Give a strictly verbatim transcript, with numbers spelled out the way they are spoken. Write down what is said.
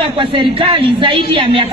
Kwa serikali zaidi ya miaka.